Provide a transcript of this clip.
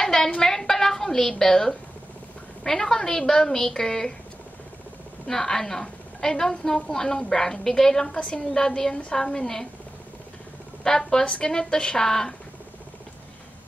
And then, meron pala akong label. Meron akong label maker na ano, I don't know kung anong brand. Bigay lang kasi ni Daddy yan sa amin eh. Tapos, ganito siya.